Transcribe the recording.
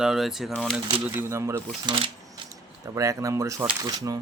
দেওয়া রয়েছে এখানে অনেকগুলো 2 নম্বরের প্রশ্ন, তারপরে 1 নম্বরের শর্ট প্রশ্ন।